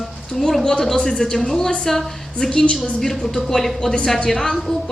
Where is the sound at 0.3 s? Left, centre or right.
Centre.